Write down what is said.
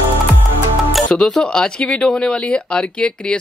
तो दोस्तों आज की वीडियो होने वाली है आरके।